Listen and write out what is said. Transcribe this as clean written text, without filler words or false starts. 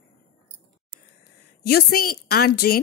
You see, Aunt Jane,